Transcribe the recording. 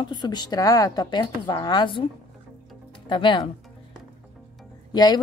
O substrato, aperta o vaso, tá vendo? E aí,